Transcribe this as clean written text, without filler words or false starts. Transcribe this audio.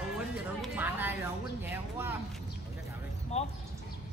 Quýnh giờ tôi quýnh mạnh này rồi quýnh nhẹ quá. 1.